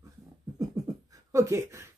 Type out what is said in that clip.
Okay.